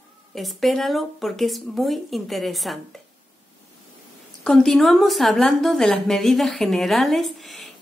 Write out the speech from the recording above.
Espéralo porque es muy interesante. Continuamos hablando de las medidas generales.